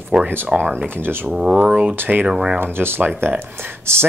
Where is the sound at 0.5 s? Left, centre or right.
Centre.